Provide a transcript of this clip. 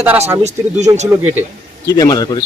তারা স্বামী স্ত্রী দুজন ছিল গেটে। কি দিয়ে মার্ডার করেছে?